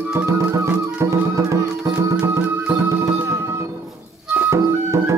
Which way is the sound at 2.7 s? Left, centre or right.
Right.